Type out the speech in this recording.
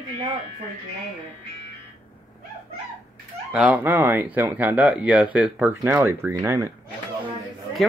You know it before you can name it. I don't know. I ain't saying what kind of dog. You gotta say its personality before you name it. That's why we name it. Can